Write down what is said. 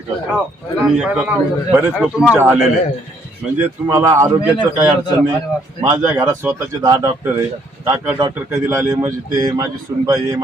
तुम्ही एकदा, तुम्ही बरेच लोक तुमचे आलेले, म्हणजे तुम्हाला आरोग्याचं काही अडचण नाही. माझ्या घरात स्वतःचे 10 डॉक्टर आहे. काका डॉक्टर कधी आले, म्हणजे ते माझी सुनबाई आहे.